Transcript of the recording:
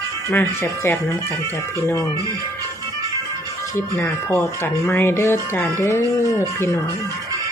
มาแซ่บๆนำกันจ้ะพี่น้อง คลิปหน้าพ้อกันใหม่เด้อจ้าเด้อพี่น้อง